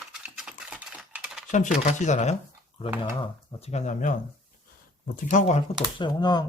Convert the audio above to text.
시험 치러 가시잖아요. 그러면 어떻게 하냐면 어떻게 하고 할 것도 없어요. 그냥.